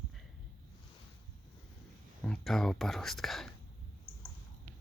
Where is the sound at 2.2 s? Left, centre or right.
Centre.